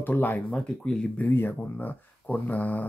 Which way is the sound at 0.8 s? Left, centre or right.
Centre.